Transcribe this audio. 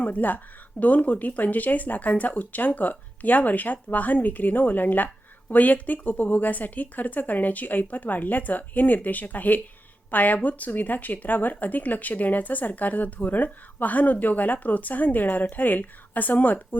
मधला 2 कोटी 45 लाखांचा उच्चांक या वर्षात वाहन विक्रीनं ओलांडला. वैयक्तिक उपभोगासाठी खर्च करण्याची ऐपत वाढल्याचं हे निर्देशक आहे. पायाभूत सुविधा क्षेत्रावर अधिक लक्ष देण्याचं सरकारचं धोरण वाहन उद्योगाला प्रोत्साहन देणारं ठरेल, असं मत.